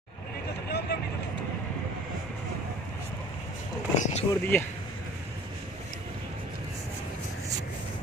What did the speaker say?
छोड़ दिए।